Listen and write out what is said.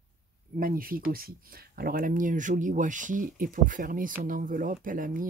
Magnifique aussi. Alors, elle a mis un joli washi et pour fermer son enveloppe, elle a mis